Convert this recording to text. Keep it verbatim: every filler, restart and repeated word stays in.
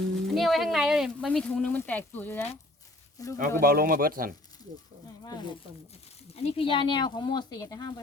อันนี้เอาไว้ข้างในเลยมันมีถุงนึงมันแตกตูดอยู่แล้วไม่รู้ เอาคือเบาลงมาเบิดสั่น อันนี้คือยาแนวของโมเสสนะห้ามไป